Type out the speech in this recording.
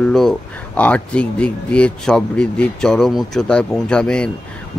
আর্থিক দিক দিয়ে সমৃদ্ধির চরম উচ্চতায় পৌঁছাবেন।